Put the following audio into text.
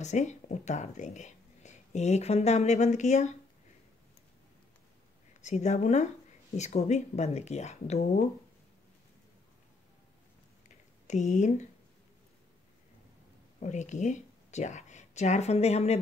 से उतार देंगे। एक फंदा हमने बंद किया, सीधा बुना, इसको भी बंद किया, 2 3 और एक ये 4, 4 फंदे हमने।